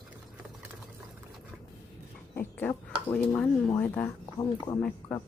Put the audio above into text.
1 cup পরিমাণ ময়দা, কম কম 1 cup.